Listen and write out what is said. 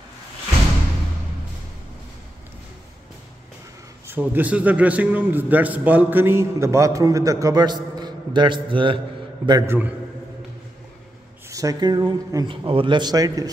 So this is the dressing room, that's balcony, the bathroom with the cupboards, that's the bedroom. Second room in our left side.